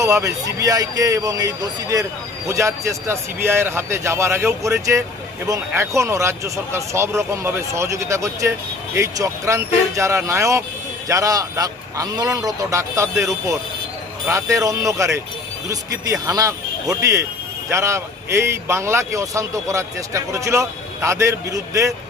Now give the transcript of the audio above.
ভাবে সিবিআইকে এবং এই দোষীদের খোঁজার চেষ্টা সিবিআইয়ের হাতে যাবার আগেও করেছে এবং এখনও রাজ্য সরকার সব রকমভাবে সহযোগিতা করছে। এই চক্রান্তের যারা নায়ক, যারা আন্দোলনরত ডাক্তারদের উপর রাতের অন্ধকারে দুষ্কৃতী হানা ঘটিয়ে যারা এই বাংলাকে অশান্ত করার চেষ্টা করেছিল, তাদের বিরুদ্ধে।